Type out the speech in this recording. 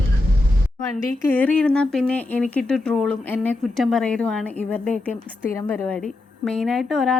വണ്ടി കയറിയിരുന്നാൽ പിന്നെ എനിക്കിട്ട് ട്രോളും എന്നെ കുറ്റം പറയലുമാണ് ഇവരുടെയൊക്കെ സ്ഥിരം പരിപാടി. മെയിനായിട്ട് ഒരാൾ.